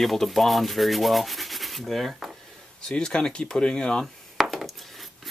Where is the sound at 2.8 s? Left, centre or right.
Centre.